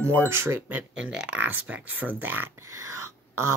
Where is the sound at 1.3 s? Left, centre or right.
Right.